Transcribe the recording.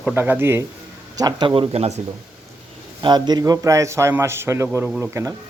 টাকা দিয়ে 4টা গরু কেনা ছিল। দীর্ঘ প্রায় 6 মাস হইল গরুগুলো কেনা।